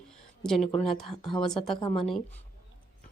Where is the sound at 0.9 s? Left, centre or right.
Centre.